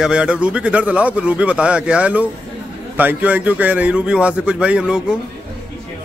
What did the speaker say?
भाई order. Ruby किधर चलाओ, रूबी बताया क्या है लोग, thank you कह रही रूबी वहाँ से कुछ भाई हम लोगों को।